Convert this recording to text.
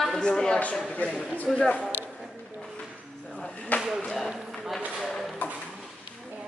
It'll be a little extra at the beginning, but that's okay. Who's up?